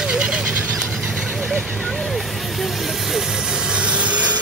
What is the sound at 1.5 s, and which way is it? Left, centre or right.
Speech, centre.